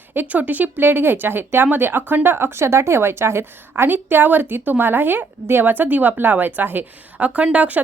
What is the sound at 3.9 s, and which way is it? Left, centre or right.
Speech, right.